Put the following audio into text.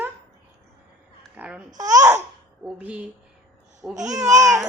কারণ অভির মা।